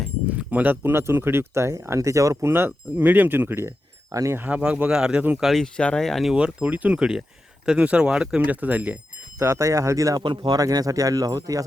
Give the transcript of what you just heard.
मधात पुन्हा चुनखडीयुक्त आहे आणि त्याच्यावर पुन्हा मीडियम चुनखडी आहे. आणि हा भाग बघा, अर्ध्यातून काळी क्षार आहे आणि वर थोडी चुनखडी आहे. त्यानुसार वाढ कमी जास्त झाली आहे. तर आता या हळदीला आपण फवारा घेण्यासाठी आलेलो आहोत. या.